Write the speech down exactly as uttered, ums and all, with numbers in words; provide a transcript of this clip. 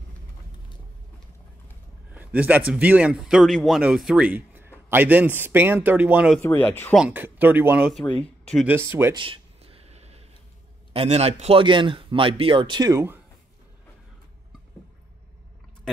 This, that's V LAN thirty-one oh three. I then span thirty-one oh three, I trunk thirty-one oh three to this switch. And then I plug in my B R two.